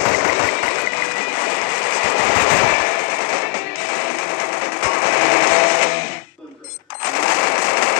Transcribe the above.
(no speech)